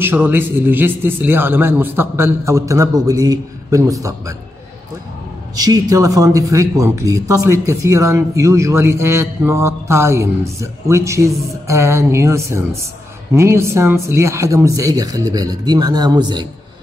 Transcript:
Futurologists اللي هي علماء المستقبل أو التنبؤ بالايه؟ بالمستقبل. She telephoned frequently، اتصلت كثيرا، usually at not times، which is a nuisance. Nuisance اللي هي حاجة مزعجة، خلي بالك دي معناها مزعج.